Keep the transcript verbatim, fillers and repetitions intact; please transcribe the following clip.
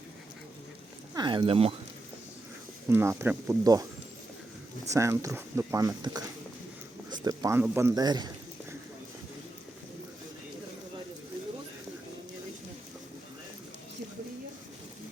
А йдемо у напрямку до центру, до пам'ятника Степану Бандері.